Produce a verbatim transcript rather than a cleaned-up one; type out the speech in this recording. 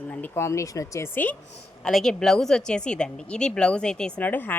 ఉందండి కాంబినేషన్ వచ్చేసి. అలాగే బ్లౌజ్ వచ్చేసి ఇదండి. ఇది బ్లౌజ్ అయితే ఇస్తున్నాడు. హ్యాండ్.